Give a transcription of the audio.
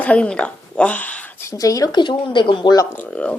닭입니다. 와, 진짜 이렇게 좋은 덱은 몰랐고요.